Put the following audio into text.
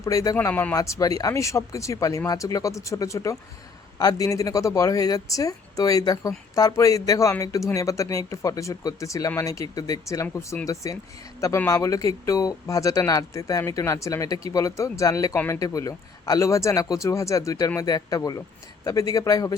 তারপরে এই দেখুন আমার মাছ বাড়ি, আমি সব কিছুই পালি। মাছগুলো কত ছোট ছোট আর দিনে দিনে কত বড় হয়ে যাচ্ছে। তো এই দেখো, তারপরে এই দেখো আমি একটু ধনিয়া পাতাটা নিয়ে একটু ফটোশ্যুট করতেছিলাম, মানে কি একটু দেখছিলাম, খুব সুন্দর সিন। তারপর মা বললো কি একটু ভাজাটা নাড়তে, তাই আমি একটু নাড়ছিলাম। এটা কি বলো তো, জানলে কমেন্টে বলো, আলু ভাজা না কচু ভাজা, দুইটার মধ্যে একটা বলো। তারপর এদিকে প্রায় হবে।